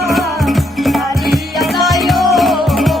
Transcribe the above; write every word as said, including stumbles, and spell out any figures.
ছাড়িয়া যাইও।